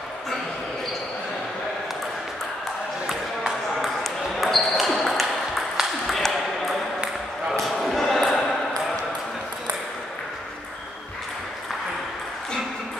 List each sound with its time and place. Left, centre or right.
3.1 s ping: centre
7.5 s a sound: centre
8.0 s basketball bounce: centre